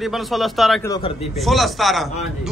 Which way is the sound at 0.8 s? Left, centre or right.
Centre.